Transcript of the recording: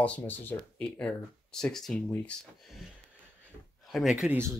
Semesters are 8 or 16 weeks. I mean, I could easily